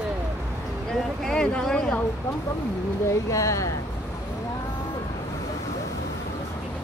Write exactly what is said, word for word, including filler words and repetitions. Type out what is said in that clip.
又咁咁唔你嘅。係啊。